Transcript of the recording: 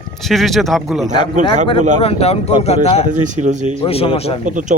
সিঁড়ির যে ধাপগুলো, ধাপগুলা পুরান টাউন কলকাতা। সাথে যে ছিল যে ওই সমস্যা নেই। কত।